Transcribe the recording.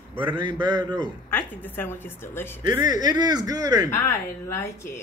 But it ain't bad though. I think the sandwich is delicious. It is good, ain't it? I like it.